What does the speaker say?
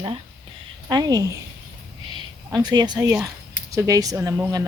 Ay, ang saya-saya. So guys, oh, namunga na.